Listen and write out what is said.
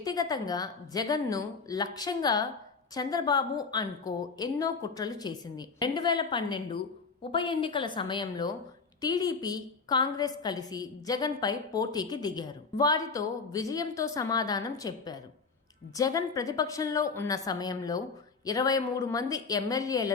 వ్యక్తిగతంగా జగన్ను లక్ష్యంగా చంద్రబాబు అండ్ కో ఎన్నో కుట్రలు చేసింది. 2012 ఉప ఎన్నికల సమయంలో టీడీపీ, కాంగ్రెస్ కలిసి జగన్పై పోటీకి దిగారు. వారితో విజయంతో సమాధానం చెప్పారు. జగన్ ప్రతిపక్షంలో ఉన్న సమయంలో 23 మంది ఎమ్మెల్యేల.